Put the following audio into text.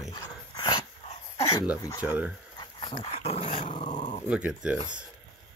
They love each other. Look at this.